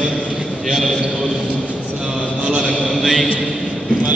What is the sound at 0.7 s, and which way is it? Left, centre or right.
Speech, centre.